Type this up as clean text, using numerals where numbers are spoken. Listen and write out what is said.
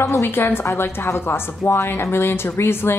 On the weekends, I like to have a glass of wine. I'm really into Riesling.